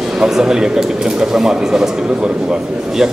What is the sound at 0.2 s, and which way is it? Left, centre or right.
Speech, centre.